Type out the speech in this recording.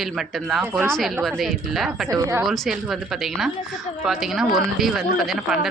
மட்டும்தான், ஹோல்சேல் வந்து இல்லை. பட் ஹோல்சேல் வந்து பார்த்தீங்கன்னா ஒன்லி வந்து பார்த்தீங்கன்னா பண்டல்.